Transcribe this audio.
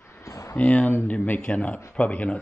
And you probably cannot.